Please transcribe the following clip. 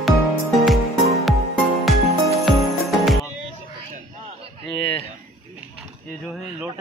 ये जो है लोटस।